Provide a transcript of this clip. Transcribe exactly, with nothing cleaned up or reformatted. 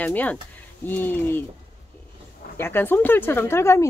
이 약간 솜털처럼 털감이.